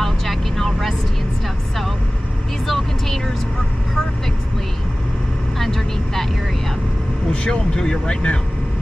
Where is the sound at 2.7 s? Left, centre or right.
Centre.